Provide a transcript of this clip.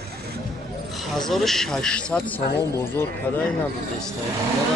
1600 сомон бозор кадай, надодестай.